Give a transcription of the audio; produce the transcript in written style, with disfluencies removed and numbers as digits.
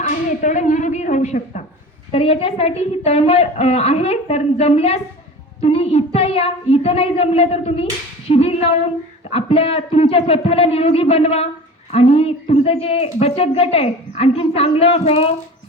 आहे तेवढं निरोगी राहू शकता. तर याच्यासाठी ही तळमळ आहे. तर जमल्यास तुम्ही इथं या, इथं नाही जमलं तर तुम्ही शिबिर लावून आपल्या तुमच्या स्वतःला निरोगी बनवा आणि तुमचं जे बचत गट आहे आणखीन चांगलं हो.